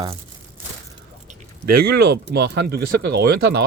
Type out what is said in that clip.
레귤러 뭐 한두 개 섞어가 5연타.